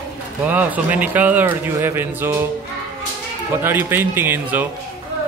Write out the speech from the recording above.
Wow, so many colors you have, Enzo. What are you painting, Enzo?